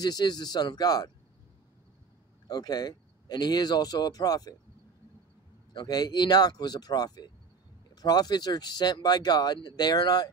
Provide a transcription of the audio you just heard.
Jesus is the Son of God. Okay? And he is also a prophet. Okay? Enoch was a prophet. Prophets are sent by God. They are not.